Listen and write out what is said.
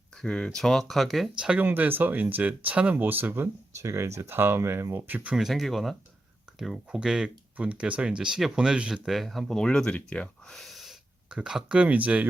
정확하게 착용돼서 이제 차는 모습은 저희가 이제 다음에 뭐 비품이 생기거나 그리고 고객분께서 이제 시계 보내주실 때 한번 올려드릴게요. 가끔 이제.